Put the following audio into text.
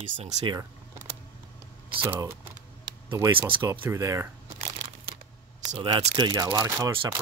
These things here. So the waste must go up through there. So that's good. You got a lot of color separation.